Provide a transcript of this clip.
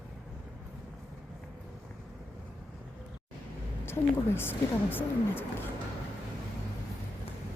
1910이라고 써있네, 저기.